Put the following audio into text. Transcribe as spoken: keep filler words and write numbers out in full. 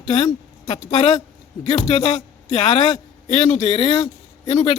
ٹائم تتپر ہے۔ گفٹ ایہدا تیار ہے، ایہہ ایہنوں دے رہے آ ایہنوں بیٹا۔